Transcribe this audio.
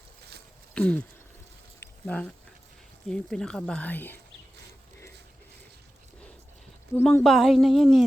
Ba, yun yung pinakabahay. Lumang bahay na yan eh.